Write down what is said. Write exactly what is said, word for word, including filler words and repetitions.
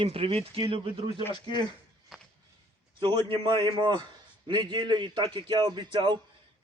Всім привітки, любі друзяшки. Сьогодні маємо неділю, і так як я обіцяв,